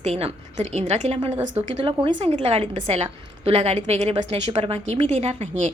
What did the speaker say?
ना. तर इंद्रा तिला म्हणत असतो की तुला कोणी सांगितलं गाडीत बसायला? तुला गाडीत वगैरे बसण्याची परवानगी मी देणार नाहीये.